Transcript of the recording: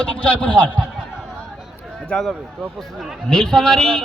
Joypurhat. যা যাবে তোমার প্রস্তুতি। নীলফামারী।